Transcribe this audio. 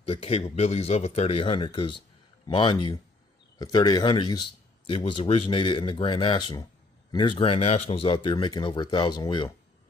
The capabilities of a 3800, because mind you, the 3800 it was originated in the Grand National, and there's Grand Nationals out there making over 1,000 wheel.